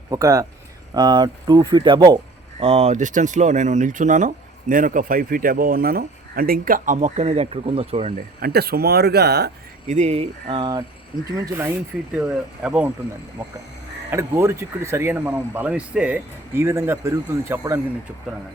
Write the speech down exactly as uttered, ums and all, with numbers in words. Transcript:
ఒక two feet above డిస్టెన్స్లో నేను నిల్చున్నాను. నేను ఒక five feet above ఉన్నాను. అంటే ఇంకా ఆ మొక్క అనేది ఎక్కడికి ఉందో చూడండి. అంటే సుమారుగా ఇది ఆ, ఇంచుమించు nine feet above ఉంటుందండి మొక్క. అంటే గోరు చిక్కుడు సరియైన మనం బలం ఇస్తే ఈ విధంగా పెరుగుతుంది చెప్పడానికి నేను చెప్తున్నానండి.